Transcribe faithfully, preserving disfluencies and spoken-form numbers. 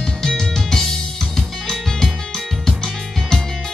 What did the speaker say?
(no speech)